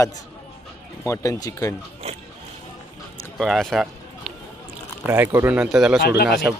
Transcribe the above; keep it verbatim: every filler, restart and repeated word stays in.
आज mutton chicken असा fry करून नंतर त्याला सोडून असा.